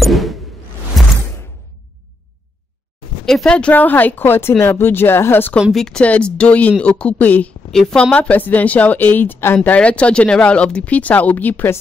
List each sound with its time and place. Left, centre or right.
0.0 s a sound: centre
1.0 s whoosh: centre
3.3 s speech: centre; by 5.5 s left
5.6 s a woman's voice: centre
6.0 s speech: centre
7.7 s speech: centre; by 11.8 s left